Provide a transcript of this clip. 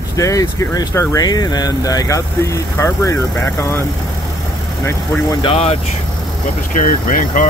Today it's getting ready to start raining, and I got the carburetor back on 1941 Dodge Weapons Carrier Command Car.